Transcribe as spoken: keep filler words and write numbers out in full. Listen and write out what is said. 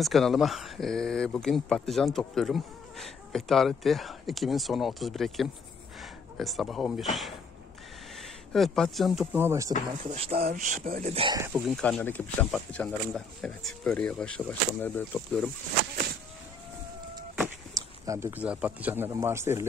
Kanalıma e, bugün patlıcan topluyorum. Ve tarih de Ekim'in sonu otuz bir Ekim ve sabah on bir. Evet, patlıcan toplama başladım arkadaşlar. Böyle de bugün karnıyarık yapacağım patlıcanlarımdan. Evet, böyle yavaş yavaş onları böyle topluyorum. Nerede güzel patlıcanlarım varsa.